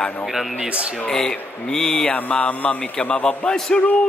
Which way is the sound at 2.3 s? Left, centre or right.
Left.